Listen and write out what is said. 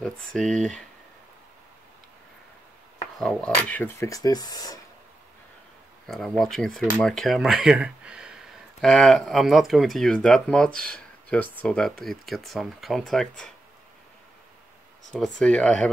Let's see how I should fix this. And I'm watching through my camera here. I'm not going to use that much, just so that it gets some contact. So let's see, I haven't.